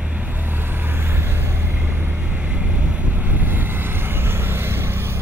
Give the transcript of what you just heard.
(no speech)